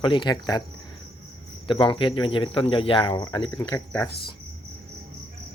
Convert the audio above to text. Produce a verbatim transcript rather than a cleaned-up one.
เขาเรียกแคคตัส ตะบองเพชรมันจะเป็นต้นยาวๆ อันนี้เป็นแคคตัส